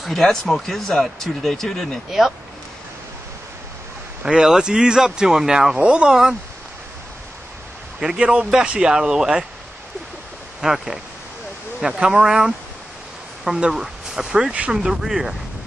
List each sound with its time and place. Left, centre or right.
0.0 s speech: centre
2.0 s speech: centre
4.2 s speech: centre
8.0 s speech: centre
10.6 s speech: centre